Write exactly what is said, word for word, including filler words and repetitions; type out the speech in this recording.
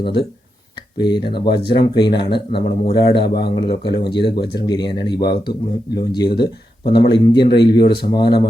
പിന്നെ വജ്രം ക്രെയിനാണ്. നമ്മൾ മൂരാട് ആ ഭാഗങ്ങളിലൊക്കെ ലോഞ്ച് ചെയ്ത വജ്രം ക്രെയിൻ തന്നെയാണ് ഈ ഭാഗത്തും ലോഞ്ച് ചെയ്തത്. അപ്പോൾ നമ്മൾ ഇന്ത്യൻ റെയിൽവേയോട് സമാനമായ.